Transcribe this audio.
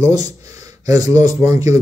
Loss, has lost 1 kilogram.